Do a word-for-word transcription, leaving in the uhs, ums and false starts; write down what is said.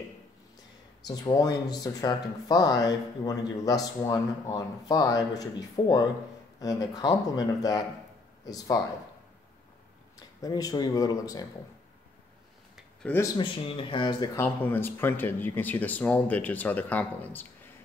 Since we're only subtracting five, we want to do less one on five, which would be four, and then the complement of that is five. Let me show you a little example. So this machine has the complements printed. You can see the small digits are the complements.